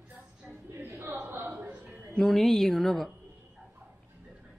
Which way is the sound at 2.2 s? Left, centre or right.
Centre.